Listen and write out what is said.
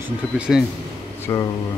To be seen. So.